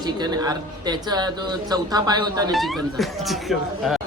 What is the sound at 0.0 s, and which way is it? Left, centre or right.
Speech, centre.